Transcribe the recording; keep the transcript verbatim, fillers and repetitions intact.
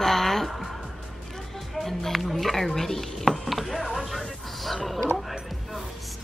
That, and then we are ready. So.